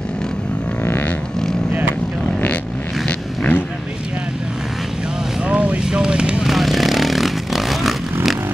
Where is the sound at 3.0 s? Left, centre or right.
Left.